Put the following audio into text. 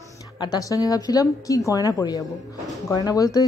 আর তার সঙ্গে ভাবছিলাম কি গয়না পরে যাবো। গয়না বলতে